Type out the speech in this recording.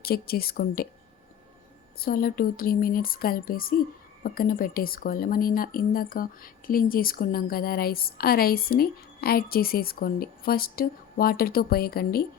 Check చేసుకుంటే. So అలా 2-3 minutes కలిపేసి పక్కన పెట్టేసుకోవాలి. మనం ఇందాక క్లీన్ చేసుకున్నాం కదా రైస్, ఆ రైస్ని యాడ్ చేసేసుకోండి. ఫస్ట్ వాటర్తో పోయకండి.